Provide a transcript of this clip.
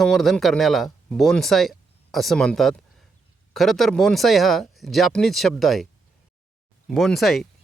संवर्धन करण्याला बोन्साय असं म्हणतात. खरं तर बोन्साय हा जापनीज शब्द आहे. बोन्साय.